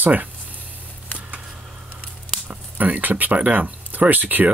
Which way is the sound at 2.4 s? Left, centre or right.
Right.